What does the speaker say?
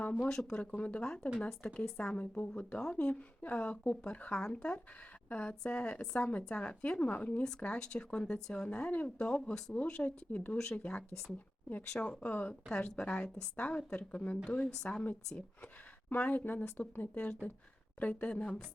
Можу порекомендувати, в нас такий самий був у домі Cooper Hunter. Це саме ця фірма одні з кращих кондиціонерів, довго служать і дуже якісні. Якщо теж збираєтесь ставити, рекомендую саме ці. Мають на наступний тиждень прийти нам.